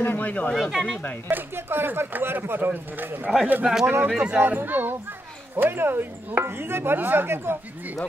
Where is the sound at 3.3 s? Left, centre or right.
Centre.